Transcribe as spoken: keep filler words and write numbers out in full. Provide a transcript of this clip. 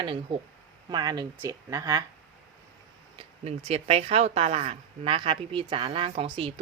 หนึ่งหกมาหนึ่งเจ็ดนะคะ หนึ่งเจ็ดไปเข้าตารางนะคะ พี่ๆจ๋าล่างของสี่